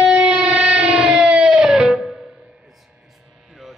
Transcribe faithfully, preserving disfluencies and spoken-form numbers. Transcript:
It's, it's you know,